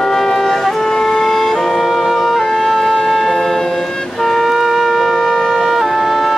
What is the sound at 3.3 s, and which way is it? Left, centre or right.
Siren, centre.